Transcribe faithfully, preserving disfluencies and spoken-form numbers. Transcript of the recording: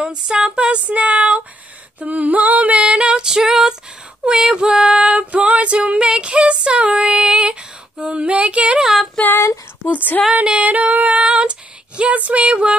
Don't stop us now. The moment of truth. We were born to make history. We'll make it happen. We'll turn it around. Yes, we were.